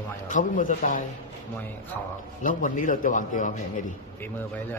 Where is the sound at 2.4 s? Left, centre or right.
Left.